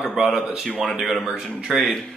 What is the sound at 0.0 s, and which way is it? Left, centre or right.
A man's voice, centre.